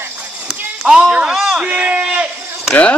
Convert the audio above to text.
Oh, shit! Yeah?